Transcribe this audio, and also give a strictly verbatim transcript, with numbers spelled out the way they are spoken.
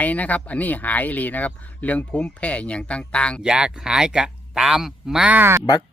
นะครับ อันนี้หายอีหลีนะครับ เรื่องภูมิแพ้อย่างต่างๆ อยากหายกะตามมาบัก